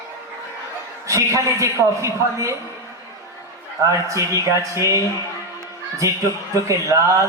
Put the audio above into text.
সেখানে যে কফি ফলে আর চেরি গাছে যে টুকটুকে লাল।